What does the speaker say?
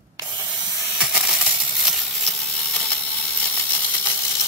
(no speech)